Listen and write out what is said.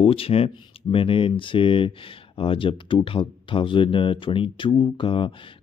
Coach हैं। मैंने इनसे जब 2022 का।